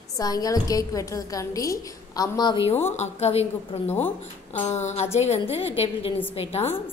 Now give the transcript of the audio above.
சாயங்காலம் கேக் வெட்டுறதுக்காண்டி அம்மாவையும் அக்காவையும் கூப்பிட்ருந்தோம். அஜய் வந்து டேபிள் டென்னிஸ் போயிட்டான்.